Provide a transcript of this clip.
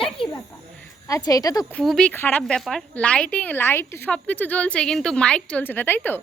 কি ব্যাপার? আচ্ছা, এটা তো খুবই খারাপ ব্যাপার। লাইট সব কিছু জ্বলছে কিন্তু মাইক চলছে না, তাই তো?